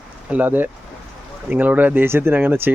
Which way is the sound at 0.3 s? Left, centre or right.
Right.